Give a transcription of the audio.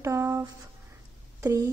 Of 3.